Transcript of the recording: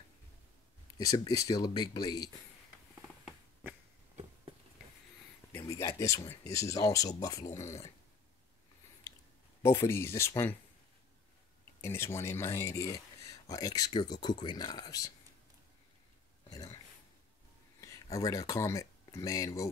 It's still a big blade. Then we got this one. This is also buffalo horn. Both of these, this one and this one in my hand here, are ex-Gurkha Kukri knives. You know, I read a comment a man wrote.